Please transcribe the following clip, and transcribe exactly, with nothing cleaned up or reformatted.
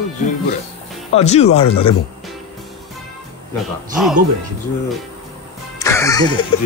じゅうぐらい。あ、じゅうはあるんだ、でも。なんかじゅうごぐらい。じゅうごぐらい。